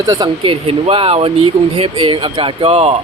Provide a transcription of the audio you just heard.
จะสังเกตเห็นว่าวันนี้กรุงเทพเองอากาศก็